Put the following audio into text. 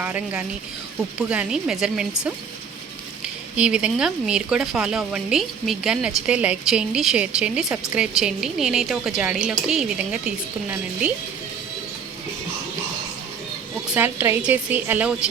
కారం కానీ ఉప్పు కానీ మెజర్మెంట్స్. ఈ విధంగా మీరు కూడా ఫాలో అవ్వండి. మీకు కానీ నచ్చితే లైక్ చేయండి, షేర్ చేయండి, సబ్స్క్రైబ్ చేయండి. నేనైతే ఒక జాడీలోకి ఈ విధంగా తీసుకున్నానండి. ఒకసారి ట్రై చేసి ఎలా వచ్చింది.